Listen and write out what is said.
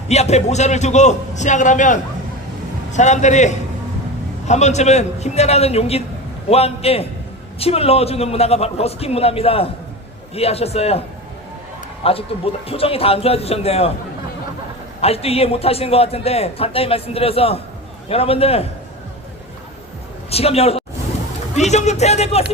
이 앞에 모자를 두고 시작을 하면 사람들이 한 번쯤은 힘내라는 용기와 함께 힘을 넣어주는 문화가 바로 버스킹 문화입니다. 이해하셨어요? 아직도 뭐, 표정이 다 안 좋아지셨네요. 아직도 이해 못 하시는 것 같은데 간단히 말씀드려서 여러분들 지갑 열어서 이 정도 돼야 될 것 같습니다.